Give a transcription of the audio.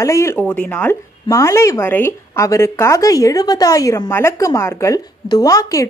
காலையில் ஓதினால் மாலை வரை அவருக்காக 70,000 மலக்குமார்கள் துஆ.